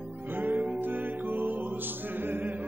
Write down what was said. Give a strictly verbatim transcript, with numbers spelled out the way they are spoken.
Pentecostés.